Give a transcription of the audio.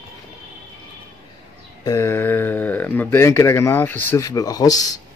مبدئيا كده يا جماعة في الصيف بالأخص.